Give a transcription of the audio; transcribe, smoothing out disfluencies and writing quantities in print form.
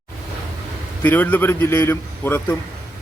തിരുവനന്തപുരം ജില്ലയിലും പുറത്തും.